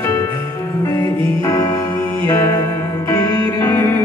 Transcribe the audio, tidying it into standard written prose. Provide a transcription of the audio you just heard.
하루의 이야기를.